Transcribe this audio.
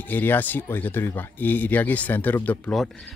Area सी ओइगदोरिबा। E area की centre of the plot.